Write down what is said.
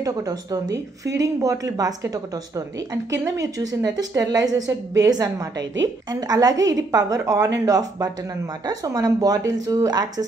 ఒకటి వస్తుంది, feeding bottle basket ఒకటి వస్తుంది. అండ్ కింద మీరు చూసింది అయితే స్టెరిలైజేషన్ బేస్ అనమాట ఇది. అండ్ అలాగే ఇది power on and off button అనమాట. సో మనం బాటిల్స్ యాక్సెస్